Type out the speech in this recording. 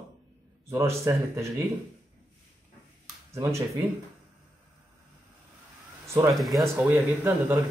زرار سهل التشغيل زي ما أنتم شايفين. سرعة الجهاز قوية جدا لدرجة.